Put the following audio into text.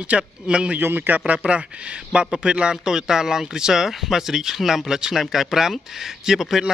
ចិត្តនិងនិយមនៃការប្រើប្រាស់។ បាទ ប្រភេទឡាន Toyota Land Cruiser បាទ ស៊េរីឆ្នាំផលិតឆ្នាំ95 ជាប្រភេទ